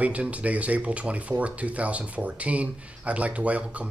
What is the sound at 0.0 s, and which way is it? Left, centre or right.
Speech, right.